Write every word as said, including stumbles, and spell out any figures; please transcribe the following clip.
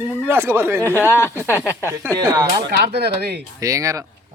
నువ్వు వేసుకోపోతావు. కారుతున్నారు అది. ఏం గారు?